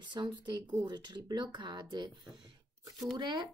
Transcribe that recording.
Są tutaj góry, czyli blokady, które